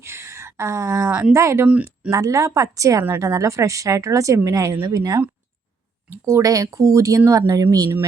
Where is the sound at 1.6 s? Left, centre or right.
Centre.